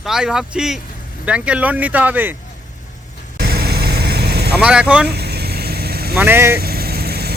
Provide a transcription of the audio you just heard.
তাই ভাবছি ব্যাংকের লোন নিতে হবে। আমার এখন মানে।